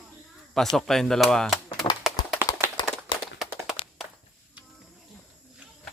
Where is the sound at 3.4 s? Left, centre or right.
Centre.